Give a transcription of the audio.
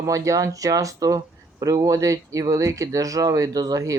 Громадян часто приводить і великі держави до загибелі.